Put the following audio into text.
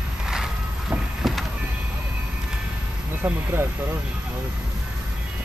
На самом край осторожно, малыш.